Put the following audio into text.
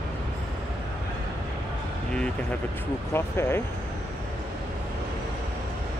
You can have a true coffee.